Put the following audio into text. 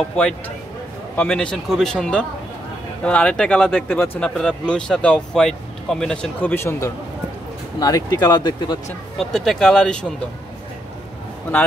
Off white combination খুবই সুন্দর। এবং আরেকটা কালার দেখতে পাচ্ছেন আপনারা, ব্লুর সাথে off white combination খুবই সুন্দর। আরেকটি কালার দেখতে পাচ্ছেন, প্রত্যেকটা কালারই সুন্দর।